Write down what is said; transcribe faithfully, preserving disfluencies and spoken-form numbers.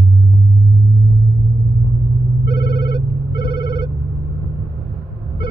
(no speech)